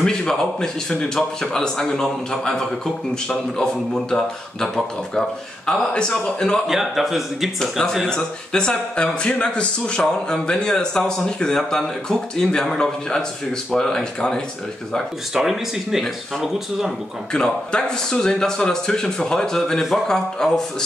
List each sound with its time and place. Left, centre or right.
0.0 s speech: centre
4.1 s speech: centre
6.7 s speech: centre
8.1 s speech: centre
15.3 s speech: centre
17.3 s speech: centre